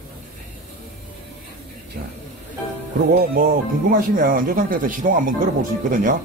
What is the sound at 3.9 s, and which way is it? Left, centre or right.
A man's voice, right.